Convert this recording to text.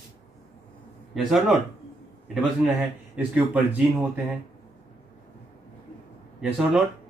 Yes और not? Double stranded है, इसके ऊपर जीन होते हैं, यस और नॉट?